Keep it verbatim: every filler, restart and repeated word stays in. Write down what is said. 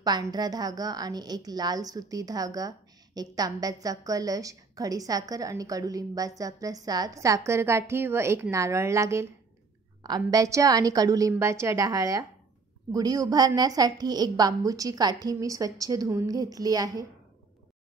पांढरा धागा आणि एक लाल सुती धागा, एक तांब्याचा कलश, खडीसाखर आणि कडुलिंबाचा प्रसाद, साखरगाठी व एक नारळ लागेल. आंब्याच्या आणि कडुलिंबाच्या डहाळ्या. गुढी उभारण्यासाठी एक बांबूची काठी मी स्वच्छ धुवून घेतली आहे.